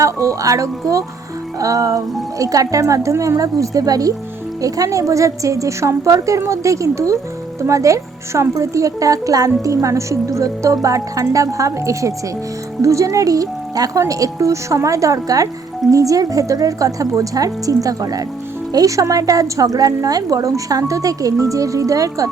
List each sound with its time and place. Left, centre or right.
0.0 s a woman's voice: right